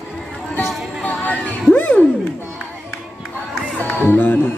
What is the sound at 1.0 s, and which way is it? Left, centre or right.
Chatter, left.